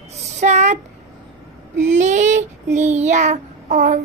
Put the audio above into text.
साथ ले लिया और।